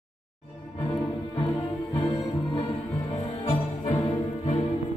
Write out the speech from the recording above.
(no speech)